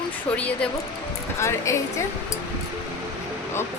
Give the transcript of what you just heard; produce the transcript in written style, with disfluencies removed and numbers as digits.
সরিয়ে দেব। আর এই যে।